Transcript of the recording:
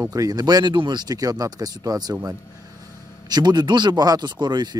України. Бо я не думаю, що тільки одна така ситуація у мене. Ще буде дуже багато скоро ефірів.